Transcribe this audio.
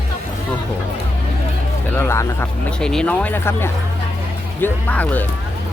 โอ้โห แต่ละร้านนะครับ ไม่ใช่นี้น้อยนะครับเนี่ย เยอะมากเลย